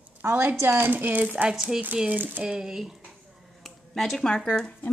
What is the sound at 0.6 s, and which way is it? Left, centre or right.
Speech, right.